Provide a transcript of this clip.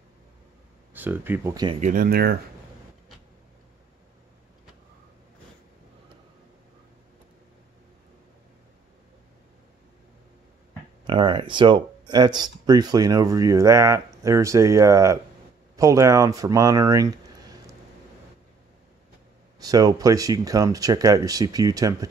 so that people can't get in there. All right, so that's briefly an overview of that. There's a pull down for monitoring. So a place you can come to check out your CPU